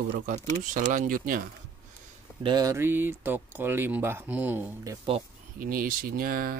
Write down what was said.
Wabarakatuh. Selanjutnya dari toko Limbahmu Depok. Ini isinya.